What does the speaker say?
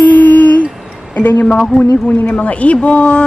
And then yung mga huni-huni ng mga ibon.